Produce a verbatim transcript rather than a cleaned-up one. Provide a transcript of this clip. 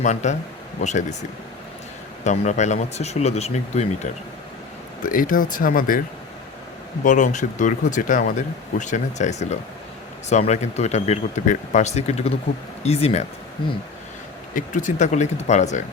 মানটা বসাই দিছি। তো আমরা পাইলাম হচ্ছে ষোলো দশমিক দুই মিটার। তো এইটা হচ্ছে আমাদের বড় অংশের দৈর্ঘ্য, যেটা আমাদের কোশ্চেনে চাইছিল। সো আমরা কিন্তু এটা বের করতে পারছি, কিন্তু কিন্তু খুব ইজি ম্যাথ, হুম, একটু চিন্তা করলে কিন্তু পারা যায়।